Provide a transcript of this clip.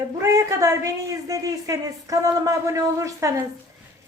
Buraya kadar beni izlediyseniz, kanalıma abone olursanız,